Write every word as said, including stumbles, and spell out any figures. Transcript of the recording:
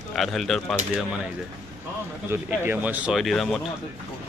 আধা লিটাৰ পাঁচ দিৰামমান আহি যায়, য'ত এতিয়া মই ছয় দিৰামত।